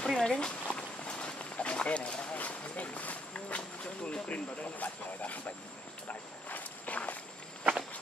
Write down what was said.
ព្រីនអីគេតែមែនទេនេះហើយ ព្រីនបាត់ហើយ។ បាច់ក្រោយដល់បាច់ដាច់។